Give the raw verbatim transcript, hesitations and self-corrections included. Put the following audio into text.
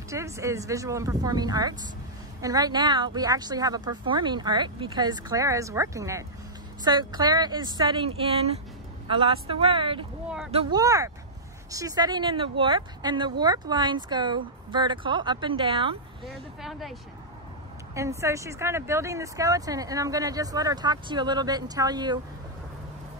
Is visual and performing arts. And right now we actually have a performing art because Clara is working it. So Clara is setting in, I lost the word. Warp. The warp. She's setting in the warp, and the warp lines go vertical, up and down. They're the foundation. And so she's kind of building the skeleton, and I'm gonna just let her talk to you a little bit and tell you.